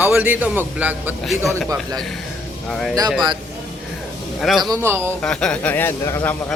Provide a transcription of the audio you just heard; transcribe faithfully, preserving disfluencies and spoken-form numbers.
Bawal dito mag-vlog. Ba't dito ako nagba-vlog? Okay. Dapat, Ano? sama mo ako. Ayan, nakasama ka.